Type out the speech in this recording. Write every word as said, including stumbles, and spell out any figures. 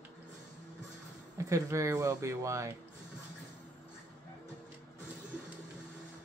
That could very well be why.